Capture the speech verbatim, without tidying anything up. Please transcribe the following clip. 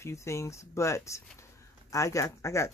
Few things, but I got I got.